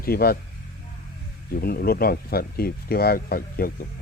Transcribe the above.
ที่ว่า อยู่รถน้องที่ว่าเกี่ยวกับ